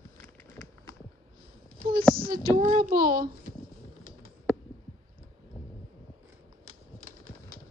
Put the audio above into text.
Oh, this is adorable.